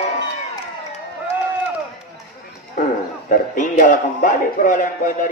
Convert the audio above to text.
Tertinggal kembali perolehan poin dari.